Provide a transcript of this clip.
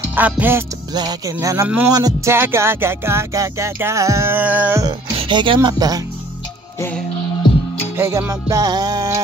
I passed the black and then I'm on attack. I got. Hey, got my back. Yeah. Hey, got my back.